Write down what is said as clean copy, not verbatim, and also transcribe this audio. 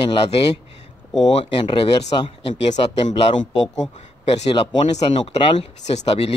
En la D o en reversa empieza a temblar un poco, pero si la pones a neutral se estabiliza.